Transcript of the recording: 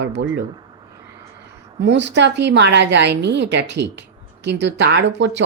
বলল, মুস্তাফি মারা যায়নি এটা ঠিক, কিন্তু তার উপর।